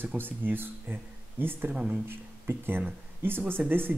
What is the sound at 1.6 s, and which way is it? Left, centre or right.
Speech, right.